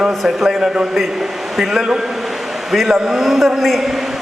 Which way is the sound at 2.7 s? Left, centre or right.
Centre.